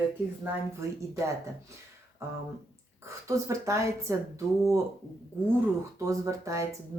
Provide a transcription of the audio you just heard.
Яких знань ви йдете. Хто звертається до гуру, хто звертається до